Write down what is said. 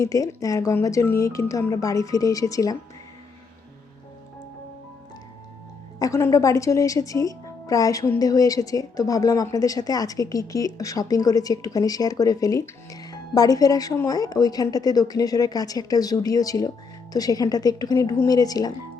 নিতে, আর গঙ্গাজল নিয়ে কিন্তু আমরা বাড়ি ফিরে এসেছিলাম। এখন আমরা বাড়ি চলে এসেছি, প্রায় সন্ধে হয়ে এসেছে। তো ভাবলাম আপনাদের সাথে আজকে কি কি শপিং করেছি একটুখানি শেয়ার করে ফেলি। বাড়ি ফেরার সময় ওইখানটাতে দক্ষিণেশ্বরের কাছে একটা জুডিও ছিল, তো সেখানটাতে একটুখানি ঢু মেরেছিলাম।